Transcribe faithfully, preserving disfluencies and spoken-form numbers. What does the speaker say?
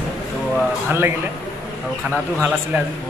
তো ভাল লাগিলে আৰু খানাটো ভাল আছিলে আজি।